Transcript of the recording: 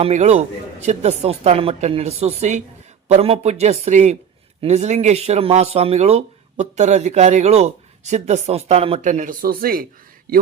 ಸ್ವಾಮಿಗಳು, ಸಿದ್ಧ ಸಂಸ್ಥಾನ ಮಠ ನಿಡಸೋಸಿ, ಪರಮಪೂಜ್ಯ ಶ್ರೀ ನಿಜಲಿಂಗೇಶ್ವರ ಮಹಾಸ್ವಾಮಿಗಳು, ಉತ್ತರಾಧಿಕಾರಿಗಳು, ಸಿದ್ಧ ಸಂಸ್ಥಾನ ಮಠ ನಿಡಸೋಸಿ.